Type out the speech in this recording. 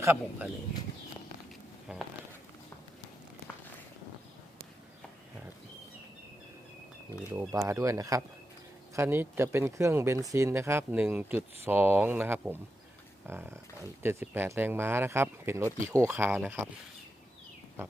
ครับผมคันนี้ ครับ มี roll bar ด้วยนะครับ คันนี้จะเป็นเครื่องเบนซินนะครับ 1.2 นะครับผม78 แรงม้านะครับ เป็นรถอีโคคาร์นะครับ ครับ